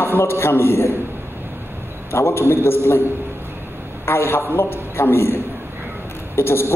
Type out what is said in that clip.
Have not come here. I want to make this plain. I have not come here. It is